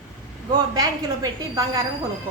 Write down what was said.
బ్యాంకులో పెట్టి బంగారం కొనుక్కో.